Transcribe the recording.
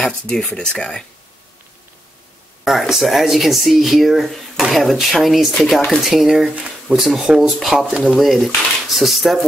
Have to do for this guy. Alright, so as you can see here, we have a Chinese takeout container with some holes popped in the lid. So step